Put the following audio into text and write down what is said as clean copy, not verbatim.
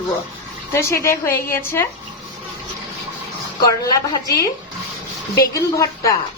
তো সেটাই হয়ে গিয়েছে। করলা ভাজি, বেগুন ভর্তা।